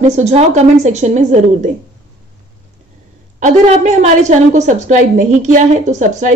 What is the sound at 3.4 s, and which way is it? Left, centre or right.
A woman's voice, right.